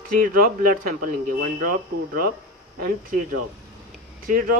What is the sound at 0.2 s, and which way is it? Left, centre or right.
Speech, right.